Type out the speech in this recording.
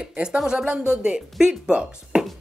Estamos hablando de Beatbox.